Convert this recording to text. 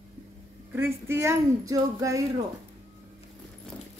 Christian Jogairo.